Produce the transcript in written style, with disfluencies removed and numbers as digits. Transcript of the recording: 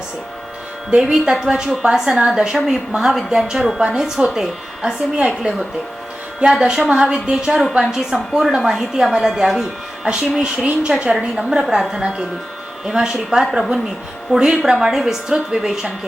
असे. देवी तत्वाची उपासना दशमहाविद्यांच्या रूपानेच होते असे मी ऐकले होते. या दशमहाविद्येच्या रूपांची संपूर्ण माहिती आम्हाला द्यावी अशी मी श्रींच्या चरणी नम्र प्रार्थना केली. तेव्हा श्रीपाद प्रभूंनी पुढील प्रमाणे विस्तृत विवेचन केले.